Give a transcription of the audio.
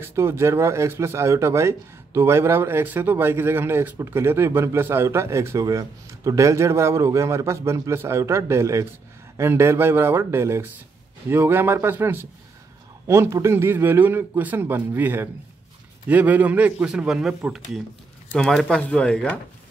तो जेड बराबर x plus iota Y, तो वाई बराबर एक्स है तो वाई की जगह हमने एक्स पुट कर लिया, तो ये 1 plus iota x हो गया। तो डेल जेड बराबर हो गया हमारे पास 1 plus iota del x and del y बराबर डेल एक्स। ये हो गया हमारे पास friends. On putting these value in equation 1 we have, ये वैल्यू हमने इक्वेशन 1 में पुट की तो हमारे पास जो आएगा।